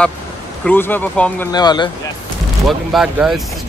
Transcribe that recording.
आप क्रूज में परफॉर्म करने वाले। Welcome back guys.